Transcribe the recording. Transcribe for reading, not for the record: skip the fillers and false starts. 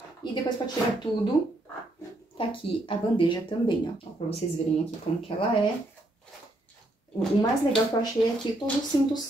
E depois pra tirar tudo, tá aqui a bandeja também, ó. Ó, pra vocês verem aqui como que ela é. O mais legal que eu achei é que todos os cintos